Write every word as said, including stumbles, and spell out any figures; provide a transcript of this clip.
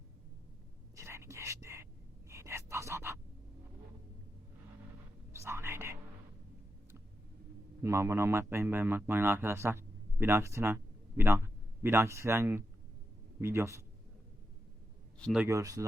Treni geçti. Niğde istasyonda. Efsaneydi. Abone olmayı unutmayın, beğenmeyi unutmayın arkadaşlar. Bir dahaki tren, bir dahaki, bir dahaki tren videosunda görüşürüz.